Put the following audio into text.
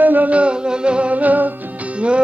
لا لا لا لا.